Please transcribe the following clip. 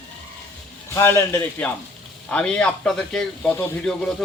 থাইল্যান্ডের একটি আম। আমি আপনাদেরকে গত ভিডিওগুলোতে